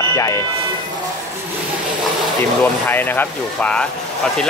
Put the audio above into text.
ใหญ่ ทีมรวมไทยนะครับอยู่ขวากอซิล